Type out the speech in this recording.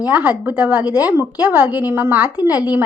ಅದ್ಭುತವಾಗಿದೆ. ಮುಖ್ಯವಾಗಿ ನಿಮ್ಮ ಮಾತಿನಲ್ಲಿ.